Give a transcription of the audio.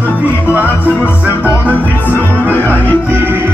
Ti pa ću se voleti cure, a i ti.